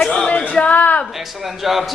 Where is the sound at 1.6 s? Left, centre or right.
Centre.